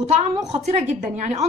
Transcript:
وطعمه خطيرة جدا يعني.